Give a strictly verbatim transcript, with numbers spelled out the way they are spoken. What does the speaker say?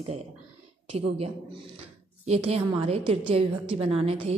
गया। ठीक हो गया। ये थे हमारे तृतीय विभक्ति बनाने थे।